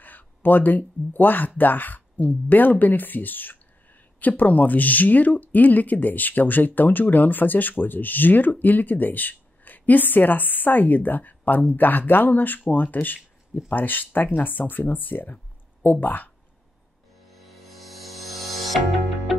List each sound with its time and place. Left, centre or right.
0.0 s speech: left
17.3 s music: centre